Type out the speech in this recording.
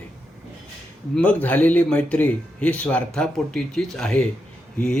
मग झालेली मैत्री ही स्वार्थापोटीचीच आहे ही.